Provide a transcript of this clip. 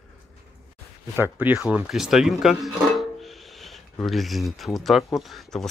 Итак, приехала нам крестовинка. Выглядит вот так вот. Это